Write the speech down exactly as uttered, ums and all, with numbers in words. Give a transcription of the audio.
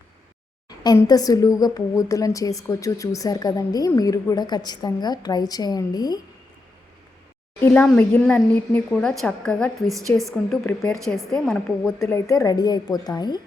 ఎంత సులువుగా పువ్వొత్తులను చేసుకోవచ్చు చూసారు కదండి. మీరు కూడా ఖచ్చితంగా ట్రై చేయండి. ఇలా మిగిలిన అన్నిటిని కూడా చక్కగా ట్విస్ట్ చేసుకుంటూ ప్రిపేర్ చేస్తే మన పువ్వొత్తులు అయితే రెడీ అయిపోతాయి.